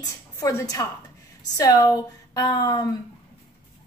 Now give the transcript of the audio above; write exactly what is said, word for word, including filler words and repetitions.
For the top. So, um,